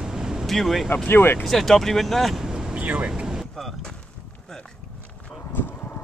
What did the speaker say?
Buick. A Buick. Is there a W in there? Buick. But look.